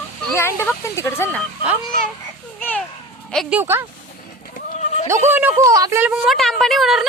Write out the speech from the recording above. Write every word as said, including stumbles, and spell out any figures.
मी अंडे बघते ना तिकडे, चल ना. हा? एक देऊ का? नको नको, आपल्याला मग मोठा आंबा नाही होणार ना.